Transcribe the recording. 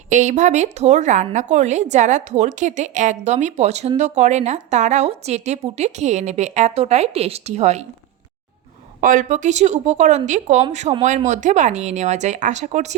এইভাবে থোর রান্না করলে যারা থোর খেতে একদমই পছন্দ করে না তারাও চেটে পুটে খেয়ে নেবে, এতটাই টেস্টি হয়। অল্প কিছু উপকরণ দিয়ে কম সময়ের মধ্যে বানিয়ে নেওয়া যায়। আশা করছি।